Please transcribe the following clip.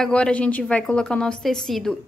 Agora a gente vai colocar o nosso tecido.